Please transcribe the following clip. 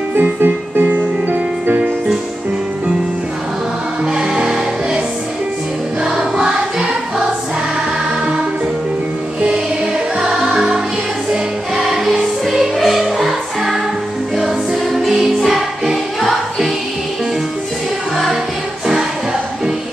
Come and listen to the wonderful sound. Hear the music that is sweeping the town. You'll soon be tapping your feet to a new kind of beat.